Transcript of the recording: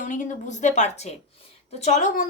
উনি কিন্তু বুঝতে পারছে। তো চলো।